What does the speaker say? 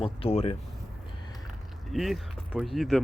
Моторі. І поїдемо.